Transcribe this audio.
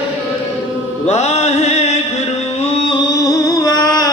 Waheguru.